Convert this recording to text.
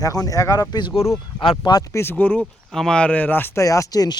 এখন 11 পিস গরু আর 5 পিস গরু আমার রাস্তায় আসছে।